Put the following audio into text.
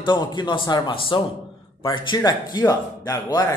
Então aqui nossa armação, a partir daqui, ó, de agora.